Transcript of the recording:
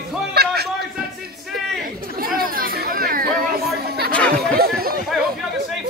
Toilet on Mars, that's insane! I don't think there's a big toilet on Mars. Congratulations. I hope you have a safe